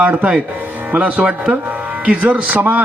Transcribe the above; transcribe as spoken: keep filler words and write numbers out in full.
वाढतायत. मला असं वाटतं की जर समाज.